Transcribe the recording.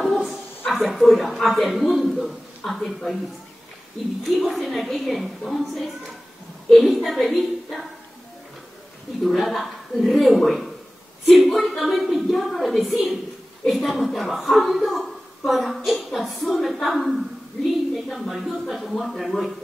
Voz hacia afuera, hacia el mundo, hacia el país. Y dijimos en aquella entonces, en esta revista titulada Rehue, simbólicamente ya para decir, estamos trabajando para esta zona tan linda y tan valiosa como es la nuestra.